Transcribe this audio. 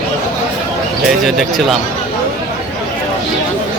এই যে দেখছিলাম।